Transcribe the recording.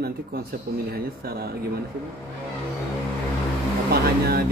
Nanti konsep pemilihannya secara gimana sih, Bu? Apa hanya